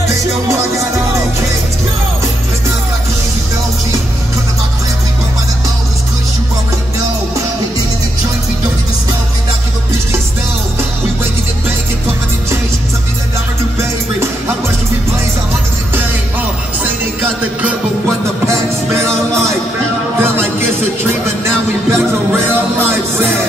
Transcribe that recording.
They know I got all that cake. And I got crazy Dolce. Come to my crib, we burn by the O. It's good, you already know. We digging the joint, we don't even smoke. And I give a bitch get stoned. We waking and baking, puffing the J. She tell me that I'm her new favorite. How much do we blaze? 100 a day. Say they got the good, but what the pack smell like? Feel like it's a dream, but now we back to real life. Sad.